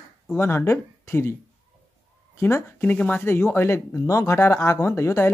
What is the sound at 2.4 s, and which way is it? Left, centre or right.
Speech, left.